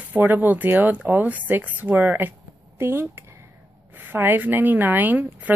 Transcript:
Affordable deal. All of six were, I think, $5.99 for